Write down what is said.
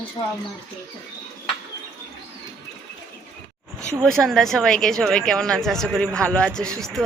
শুভ সন্ধ্যা সবাইকে। সবাই কেমন আছে? আশা করি ভালো আছে, সুস্থ।